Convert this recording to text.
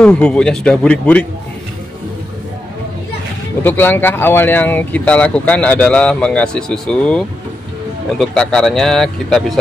Bubuknya sudah burik-burik. Untuk langkah awal yang kita lakukan adalah mengasih susu. Untuk takarannya kita bisa